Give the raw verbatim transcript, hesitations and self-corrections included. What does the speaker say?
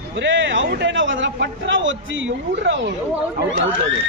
ఒరే అవుట్ అయినావు కదరా, పట్రా వచ్చి ఎవడురా వాడు? అవుట్ అవుట్ లేదు.